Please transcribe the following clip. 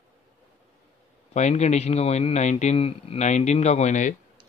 Fine condition का coin, 1919 का coin है ये।